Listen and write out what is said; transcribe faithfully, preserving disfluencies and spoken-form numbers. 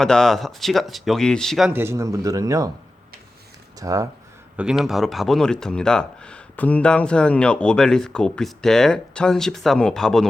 다 시간 여기 시간 되시는 분들은요. 자, 여기는 바로 바보놀이터입니다. 분당 서현역 오벨리스크 오피스텔 천십삼 호 바보놀.